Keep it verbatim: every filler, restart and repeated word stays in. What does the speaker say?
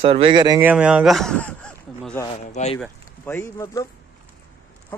सर्वे करेंगे हम यहाँ का। मजा आ रहा है, वाइब है। भाई मतलब।